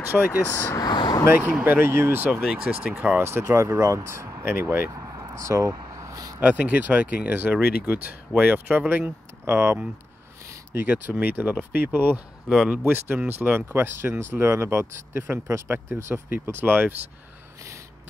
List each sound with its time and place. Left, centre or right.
0.1 s speech: centre
0.7 s speech: left
1.3 s speech: right
2.5 s speech: centre
3.2 s speech: right
5.3 s vehicle: right
6.4 s speech: right